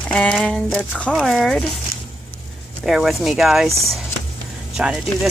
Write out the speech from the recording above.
And the card, bear with me guys, trying to do this.